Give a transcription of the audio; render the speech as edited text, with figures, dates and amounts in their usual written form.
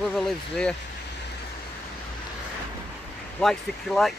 Whoever lives there likes to collect.